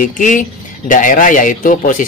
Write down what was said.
Memiliki daerah yaitu posisi.